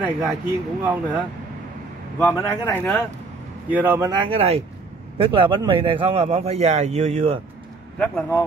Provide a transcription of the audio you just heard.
Này gà chiên cũng ngon nữa. Và mình ăn cái này nữa. Vừa rồi mình ăn cái này, tức là bánh mì này không à, mà không phải dài, vừa vừa, rất là ngon.